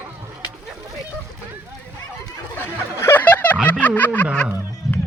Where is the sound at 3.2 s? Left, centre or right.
Left.